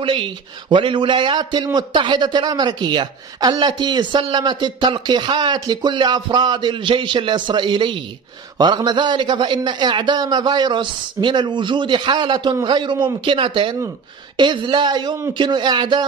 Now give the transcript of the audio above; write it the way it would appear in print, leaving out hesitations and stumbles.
الدولي وللولايات المتحدة الأمريكية التي سلمت التلقيحات لكل أفراد الجيش الإسرائيلي. ورغم ذلك فإن إعدام فيروس من الوجود حالة غير ممكنة، إذ لا يمكن إعدام.